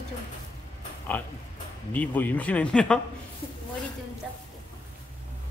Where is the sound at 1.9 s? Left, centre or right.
Centre.